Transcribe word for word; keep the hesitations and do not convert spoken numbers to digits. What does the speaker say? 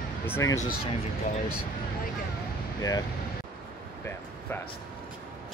This thing is just changing colors. I like it. Yeah. Bam. Fast.